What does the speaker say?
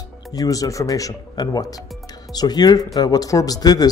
use information and what. So here, what Forbes did is